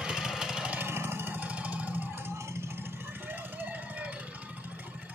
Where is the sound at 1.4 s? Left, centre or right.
Right.